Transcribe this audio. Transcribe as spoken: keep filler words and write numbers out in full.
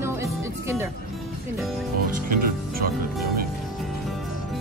No, it's it's Kinder. Kinder. Oh, it's Kinder chocolate. Yummy.